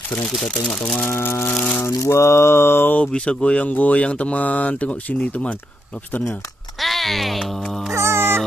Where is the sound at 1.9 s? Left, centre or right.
Left.